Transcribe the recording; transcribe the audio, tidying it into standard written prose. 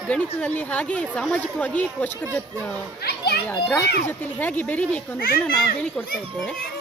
ಗಣಿತದಲ್ಲಿ ಹಾಗೆ ಸಾಮಾಜಿಕವಾಗಿ ಪೋಷಕರ ಜೊತೆ, ಗ್ರಾಹಕರ ಜೊತೆಯಲ್ಲಿ ಹೇಗೆ ಬೆರಿಬೇಕು ಅನ್ನೋದನ್ನು ನಾವು ಹೇಳಿಕೊಡ್ತಾ ಇದ್ದೇವೆ.